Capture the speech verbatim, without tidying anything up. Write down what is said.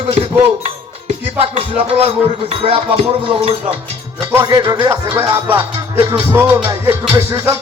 কইছি, বউ কি পাক করছিল? পোলার বউরে কইছি, কই আব্বা মোরগ লবণ করছিলাম, তরকারি টরকারি আছে? কই আব্বা একটু ঝোল নাই, একটু বেশি হয়েছে।